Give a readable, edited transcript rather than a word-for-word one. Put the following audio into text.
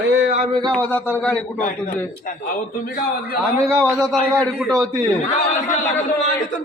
ए, आम्ही गावात जाताना गाडी कुठं होती तुझी? अहो, तुम्ही गावात गेला. आम्ही गावात जाताना गाडी कुठं होती? तुम्ही गावात गेला का? आम्ही.